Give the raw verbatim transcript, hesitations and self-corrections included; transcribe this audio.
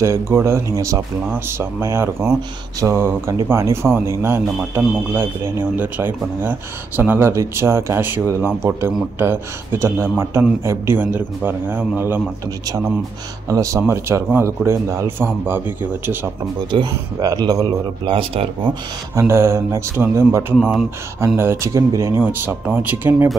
எக்கோட நீங்கள் சாப்பிட்லாம், செம்மையாக இருக்கும். ஸோ கண்டிப்பாக அனிஃபா வந்தீங்கன்னா இந்த மட்டன் முகலாய் பிரியாணி வந்து ட்ரை பண்ணுங்கள். ஸோ நல்லா ரிச்சாக கேஷ்யூ இதெல்லாம் போட்டு முட்டை வித் அந்த மட்டன் எப்படி வந்திருக்குன்னு பாருங்கள். நல்லா மட்டன் ரிச்சான நல்லா செம்ம ரிச்சாக இருக்கும். அது கூட இந்த அல்ஃபாம் பாபிக்கு வச்சு சாப்பிடும்போது வேறு லெவல் ஒரு பிளாஸ்ட்டாக இருக்கும். அண்டு நெக்ஸ்ட் வந்து பட்டர் நான் அண்ட் சிக்கன் பிரியாணியும் வச்சு சாப்பிட்டோம். சிக்கனுமே.